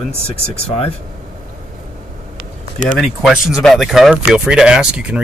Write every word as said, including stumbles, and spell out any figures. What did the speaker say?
Six six five. If you have any questions about the car, feel free to ask. You can